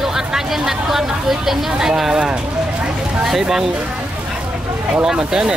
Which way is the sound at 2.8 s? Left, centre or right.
Centre.